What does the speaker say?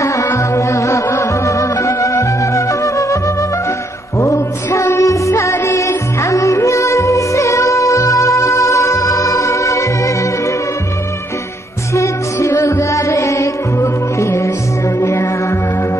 옥천살이 3년 세월 채추 아래 굽힐 소냐.